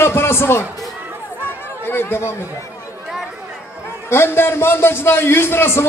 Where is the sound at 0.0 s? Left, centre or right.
Left.